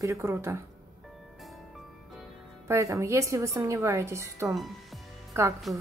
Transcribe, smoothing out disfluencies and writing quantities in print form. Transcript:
Перекрута. Поэтому, если вы сомневаетесь в том, как вы